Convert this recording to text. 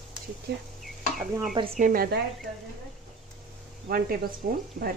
ठीक है, अब यहाँ पर इसमें मैदा ऐड कर देना है 1 टेबलस्पून भर।